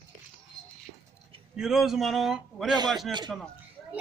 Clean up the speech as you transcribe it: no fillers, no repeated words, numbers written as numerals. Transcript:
ఈరోజు మనం ఒరియా భాష నేర్చుకుందాం.